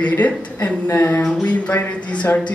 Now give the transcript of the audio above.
And we invited these artists.